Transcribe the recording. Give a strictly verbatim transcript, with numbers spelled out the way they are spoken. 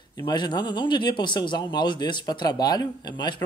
Imaginando, não diria para você usar um mouse desses para trabalho, é mais para